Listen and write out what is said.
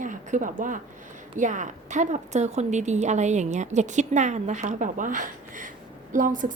คือแบบว่า อย่าถ้าแบบเจอคนดีๆอะไรอย่างเงี้ยอย่าคิดนานนะคะ แบบว่า ลองศึก